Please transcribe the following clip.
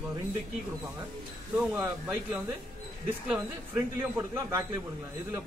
ரெண்டு கீ கொடுப்பாங்க. ஸோ உங்கள் பைக்கில் வந்து டிஸ்கில் வந்து ஃப்ரண்ட்லேயும் போட்டுக்கலாம், பேக்லேயும் போட்டுக்கலாம். எதில்.